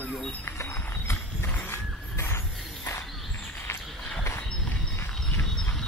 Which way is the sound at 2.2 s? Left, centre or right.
Left.